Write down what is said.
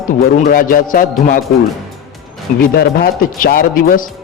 वरुणराजाचा धुमाकूळ. विदर्भात 4 दिवस.